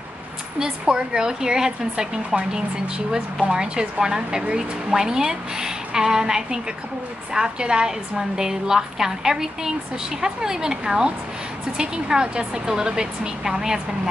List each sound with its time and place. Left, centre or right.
0.6 s a woman's voice: centre